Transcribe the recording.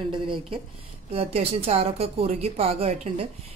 ഇതിലേക്ക്. ഇത് അത്യാവശ്യം ചാറൊക്കെ കുറുകി പാകമായിട്ടുണ്ട്.